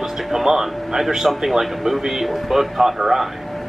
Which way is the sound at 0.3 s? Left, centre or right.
Centre.